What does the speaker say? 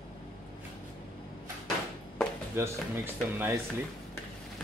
Just mix them nicely.